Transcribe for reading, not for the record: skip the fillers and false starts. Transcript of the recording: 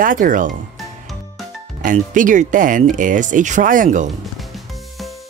And figure 10 is a triangle.